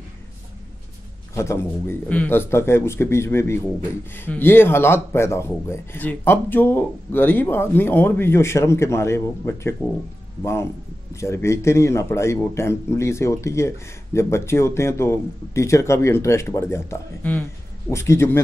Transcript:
ख़त्म हो गई, अगर 10 तक है उसके बीच में भी हो गई, ये हालात पैदा हो गए। अब जो गरीब आदमी और भी जो शर्म के मारे वो बच्चे को वहाँ बेचारे भेजते नहीं है ना, पढ़ाई वो टाइमली से होती है। जब बच्चे होते हैं तो टीचर का भी इंटरेस्ट बढ़ जाता है, उसकी जिम्मेदारी।